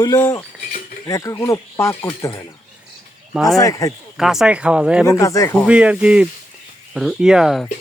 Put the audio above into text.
হইলো একে কোনো পাক করতে হয় না, মানে কাঁচাই খাওয়া যায় এবং খুবই আর কি ইয়া।